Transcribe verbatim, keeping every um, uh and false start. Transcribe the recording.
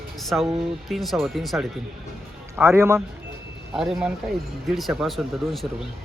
साऊ तीन, सव्वा तीन, साडेतीन. आर्यमान? अरे मान काय दीडशेपासून तर दोनशे रुपये.